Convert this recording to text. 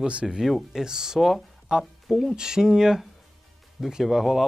Você viu é só a pontinha do que vai rolar.